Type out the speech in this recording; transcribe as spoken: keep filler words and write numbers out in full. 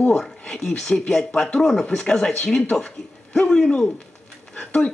И все пять патронов из казачьей винтовки вынул. Только